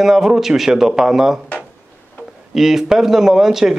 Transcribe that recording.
Nawrócił się do Pana i w pewnym momencie,